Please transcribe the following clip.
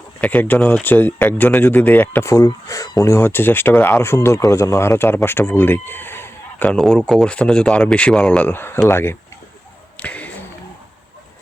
এক একজনে হচ্ছে, একজনে যদি দেয় একটা ফুল, উনি হচ্ছে চেষ্টা করে আরও সুন্দর করার জন্য আরও 4-5টা ফুল দেয়, কারণ ওর কবরস্থানে যত আরও বেশি ভালো লাগে।